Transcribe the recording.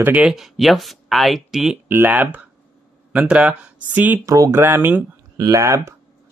ಜೊತೆಗೆ FIT lab, ನಂತರ C programming lab.